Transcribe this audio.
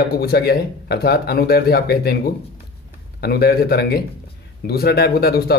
आपको पूछा गया है, अर्थात अनुदैर्ध्य आप कहते हैं इनको, अनुदैर्ध्य तरंगे। दूसरा टाइप होता है दोस्तों।